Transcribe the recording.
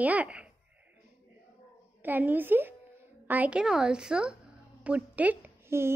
Can you see? I can also put it here.